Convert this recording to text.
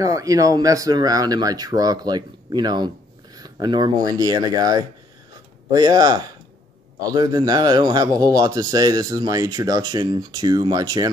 You know, messing around in my truck like, you know, a normal Indiana guy. But yeah, other than that, I don't have a whole lot to say. This is my introduction to my channel.